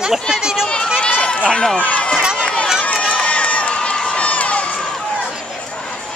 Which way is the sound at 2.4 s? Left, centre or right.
Left.